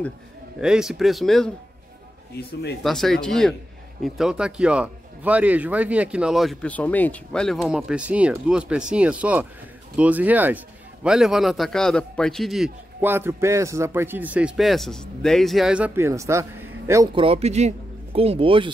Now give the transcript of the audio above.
É esse preço mesmo? Isso mesmo. Tá certinho? Então tá aqui, ó. Varejo, vai vir aqui na loja pessoalmente, vai levar uma pecinha, duas pecinhas só, R$ 12. Vai levar na atacada a partir de 4 peças, a partir de 6 peças, R$ 10 apenas, tá? É um cropped com bojo.